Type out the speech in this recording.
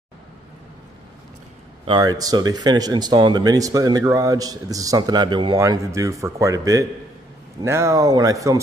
All right, so they finished installing the Minisplit in the garage. This is something I've been wanting to do for quite a bit. Now, when I film